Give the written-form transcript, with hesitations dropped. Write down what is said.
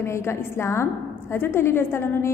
में आएगा इस्लाम। हज़रत अली रज़ियल्लाहु ने।